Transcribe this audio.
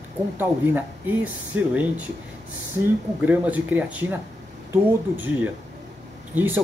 Com taurina, excelente. 5 gramas de creatina todo dia. Isso é